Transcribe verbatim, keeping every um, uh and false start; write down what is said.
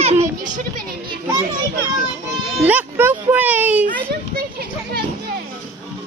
You should have been in the Look both ways. I don't think it's like this.